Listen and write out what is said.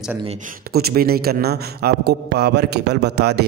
में। तो कुछ भी नहीं करना, आपको पावर केबल बता देना।